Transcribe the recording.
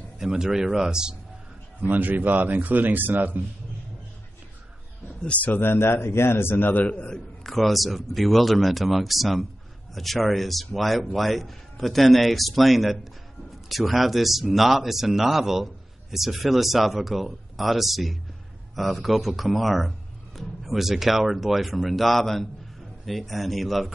In Madhurya Ras, Manjari Bhav, including Sanatan. So then that again is another cause of bewilderment amongst some acharyas. Why? But then they explain that to have this, it's a novel, it's a philosophical odyssey of Gopakumar, who was a coward boy from Vrindavan, and he loved